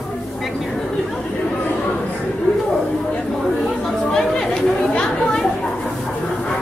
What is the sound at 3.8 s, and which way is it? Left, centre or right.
Chatter, centre.